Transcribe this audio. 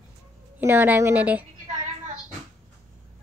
You know what I'm gonna do?